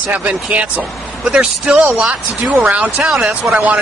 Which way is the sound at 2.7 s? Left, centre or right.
Right.